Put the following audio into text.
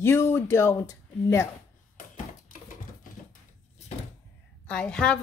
You don't know. I have